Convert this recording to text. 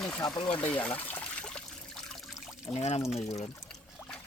చేపలు పడ్డాయి అలా ఎన్నిగానే ఉన్నాయి చూడండి.